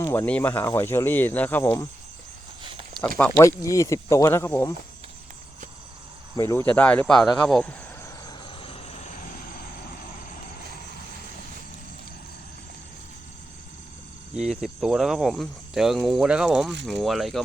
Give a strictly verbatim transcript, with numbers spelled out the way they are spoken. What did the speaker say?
วันนี้มาหาหอยเชอรี่นะครับผม ตั้งเป้าไว้ยี่สิบตัวนะครับผม ไม่รู้จะได้หรือเปล่านะครับผม ยี่สิบตัวนะครับผม เจองูนะครับผม งูอะไรก็